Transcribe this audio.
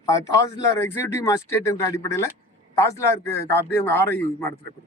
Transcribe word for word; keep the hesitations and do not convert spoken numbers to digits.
Tahsildar executive magistrate என்ற அடிப்படையில் தாசில்தாருக்கு copy அவங்க ஆர்ஐ மடத்தில் கொடுத்து.